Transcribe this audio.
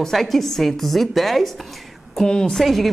710 com 6 GB.